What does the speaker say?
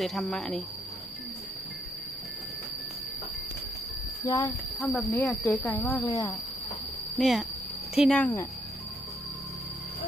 อธรรมะนี่ ยายทำแบบนี้อ่ะเก๋ไก๋มากเลยอ่ะ เนี่ย ที่นั่งอ่ะ